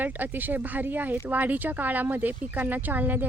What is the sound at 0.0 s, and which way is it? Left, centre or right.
Speech, right.